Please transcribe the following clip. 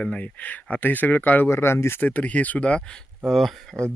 नाही. आता हे सगळं काळभर रान दिसतंय, तर हे सुद्धा.